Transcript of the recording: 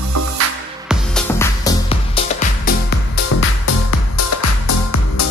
(no speech)